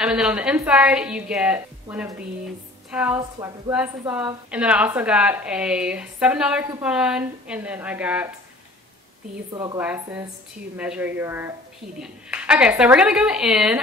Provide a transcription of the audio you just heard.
And then on the inside, you get one of these towels to wipe your glasses off. And then I also got a $7 coupon, and then I got these little glasses to measure your PD. Okay, so we're gonna go in.